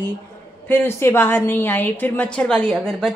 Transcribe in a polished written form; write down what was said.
फिर उससे बाहर नहीं आए, फिर मच्छर वाली अगरबत्ती।